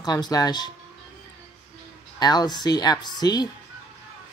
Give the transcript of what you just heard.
Com/LCFC.